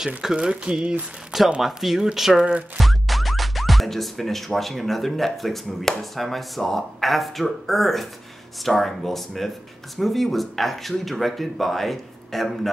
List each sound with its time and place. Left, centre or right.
0.2 s speech: centre
1.6 s speech: centre